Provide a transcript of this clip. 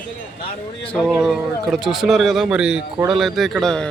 So ఇక్కడ చూస్తున్నారు కదా, మరి కోడలు అయితే ఇక్కడ.